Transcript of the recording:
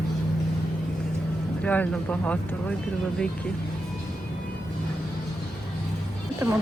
Реально багато, вибір великий. Там.